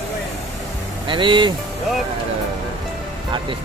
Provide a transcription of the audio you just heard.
Mary, artis.